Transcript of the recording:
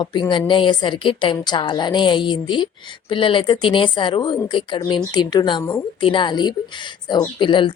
Shopping అన్నీ అయ్యేసరికి time చాలానే అయ్యింది. పిల్లలైతే తినేశారు. ఇంకా ఇక్కడ మేము తింటున్నాము, తినాలి. సో పిల్లలు.